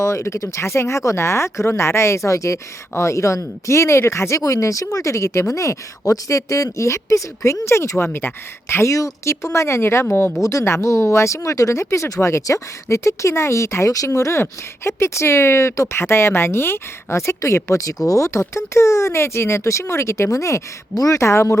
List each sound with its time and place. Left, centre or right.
0.0 s speech: left
5.5 s speech: left
8.7 s speech: left
10.4 s speech: left
13.9 s speech: left
16.0 s speech: left
21.2 s speech: left